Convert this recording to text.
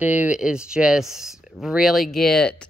Do is just really get